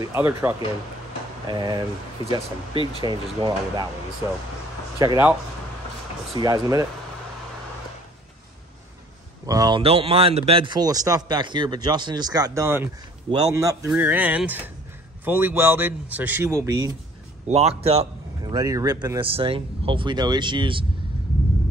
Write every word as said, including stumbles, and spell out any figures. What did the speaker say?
The other truck in, and he's got some big changes going on with that one. So check it out. We'll see you guys in a minute. Well, don't mind the bed full of stuff back here, but Justin just got done welding up the rear end, fully welded, so she will be locked up and ready to rip in this thing. Hopefully no issues.